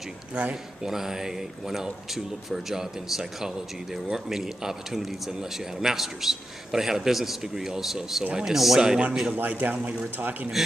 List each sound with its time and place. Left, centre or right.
0.3 s speech: right
0.8 s speech: centre
8.2 s speech: centre
9.3 s a man's voice: right